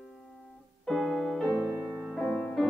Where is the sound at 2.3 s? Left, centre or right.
Left.